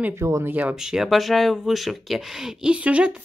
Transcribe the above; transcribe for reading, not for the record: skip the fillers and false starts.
Пионы я вообще обожаю в вышивке. И сюжет.